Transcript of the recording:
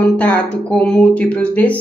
Contato com múltiplos de